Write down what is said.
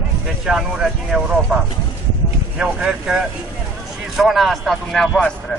De cianură din Europa. Eu cred că și zona asta dumneavoastră.